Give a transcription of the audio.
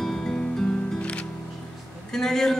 Ты, наверное,